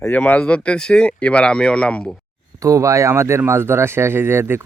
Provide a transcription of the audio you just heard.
এই যে মাছ ধরতেছি, এবার আমিও নামবো। তো ভাই আমাদের মাছ ধরা শেষ। এই যে।